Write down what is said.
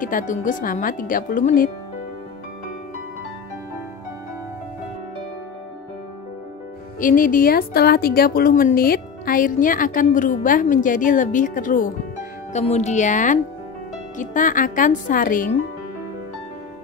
Kita tunggu selama 30 menit. Ini dia setelah 30 menit, airnya akan berubah menjadi lebih keruh. Kemudian kita akan saring.